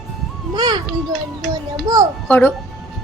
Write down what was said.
মা, দেবো। করো।